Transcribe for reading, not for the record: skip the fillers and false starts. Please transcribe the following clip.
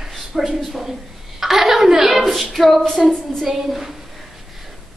Sport he was playing? I don't know. He have strokes and it's insane.